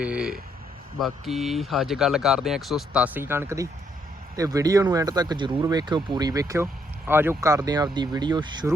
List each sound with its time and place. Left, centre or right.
0.0 s speech: centre